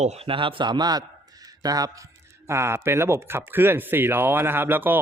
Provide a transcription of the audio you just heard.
นะครับ สามารถ นะครับ เป็นระบบขับเคลื่อน 4 ล้อนะครับ แล้วก็